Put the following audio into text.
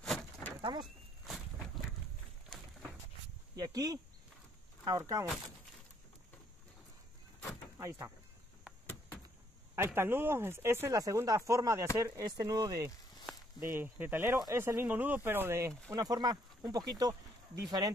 Apretamos. Y aquí ahorcamos. Ahí está. Ahí está el nudo. Esta es la segunda forma de hacer este nudo de telero. Es el mismo nudo, pero de una forma un poquito diferente.